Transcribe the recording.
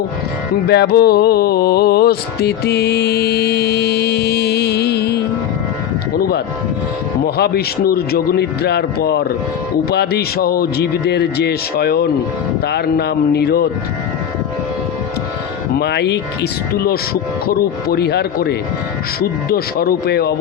ব্যবস্থিতি। অনুবাদ: মহাবিষ্ণুর যোগনিদ্রার পর উপাধিসহ জীবদের যে শয়ন, তার নাম নিরোধ। মায়িক স্থূল সূক্ষ্মরূপ পরিহার করে শুদ্ধ স্বরূপে।